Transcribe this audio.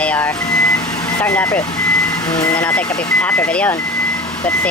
They are starting to uproot. And then I'll take a after video and we have to see.